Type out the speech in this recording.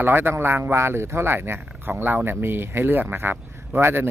100ตารางวาหรือเท่าไหร่เนี่ยของเราเนี่ยมีให้เลือกนะครับว่าจะ